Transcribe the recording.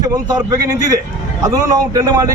1,000 ರೂಪಾಯಿಗೆ ನಿಂತಿದೆ. ಅದನ್ನು ನಾವು ಟೆಂಡರ್ ಮಾಡಲಿಕ್ಕೆ.